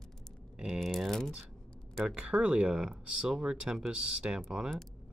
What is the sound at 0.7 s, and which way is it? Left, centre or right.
Typing, centre.